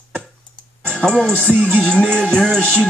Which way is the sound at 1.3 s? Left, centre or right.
Right.